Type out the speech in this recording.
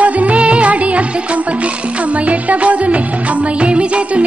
అడి అద్దె కొంపకి అమ్మ ఎట్టబోదునే అమ్మ ఏమి చేతునే.